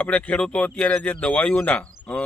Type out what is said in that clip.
આપણે ખેડૂતો અત્યારે જે દવાઈઓના